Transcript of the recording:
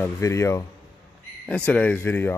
Another video. In today's video,